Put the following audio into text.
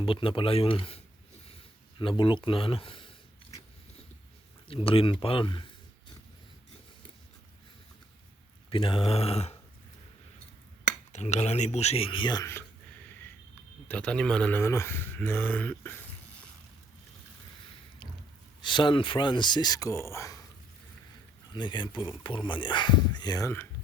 Abot na pala yung nabulok na ano, green palm. Pinatanggalan ni Busing. Yan. Tataniman na ng ano, ng San Francisco. Ano kaya yung porma niya? Yan.